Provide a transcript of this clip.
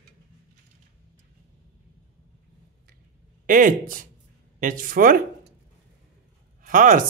H, H for horse.